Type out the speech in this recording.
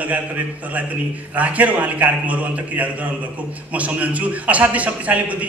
लगायतका व्यक्तित्वहरूलाई पनि राखेर उहाँले कार्यक्रमहरू अन्तर्क्रियाहरू गराउनु भएको म सम्झन्छु। असाध्यै शक्तिशाली बुद्धि।